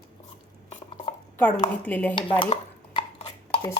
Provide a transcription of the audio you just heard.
काढून घेतलेले आहे बारीक. ते.